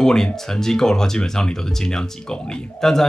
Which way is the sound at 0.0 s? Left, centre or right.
Centre.